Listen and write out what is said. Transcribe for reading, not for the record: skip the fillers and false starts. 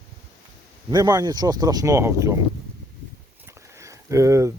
Нема нічого страшного в цьому.